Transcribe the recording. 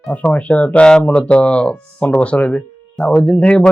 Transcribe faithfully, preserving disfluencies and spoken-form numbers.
আমার সমস্যাটা মূলত পনেরো বছর হবে না, ওই দিন থেকে।